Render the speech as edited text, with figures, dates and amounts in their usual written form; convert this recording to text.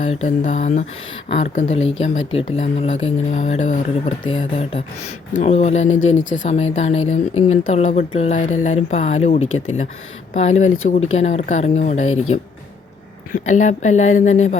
എന്താണെന്ന് ആർക്കും തെളിയിക്കാൻ പറ്റിയിട്ടില്ല എന്നുള്ളതൊക്കെ കിങ്ങിണി വാവയുടെ വേറൊരു പ്രത്യേകത കേട്ടോ. അതുപോലെ തന്നെ ജനിച്ച സമയത്താണേലും ഇങ്ങനത്തെ ഉള്ള പിള്ളേരെല്ലാവരും പാൽ കുടിക്കത്തില്ല. പാൽ വലിച്ചു കുടിക്കാൻ അവർക്ക് അറിഞ്ഞുകൂടായിരിക്കും. എല്ലാവരും തന്നെ.